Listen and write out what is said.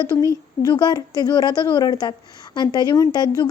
तुम्ही? जुगार? ते जोरातच ओरडतात. अंताजी म्हणतात, जुगार.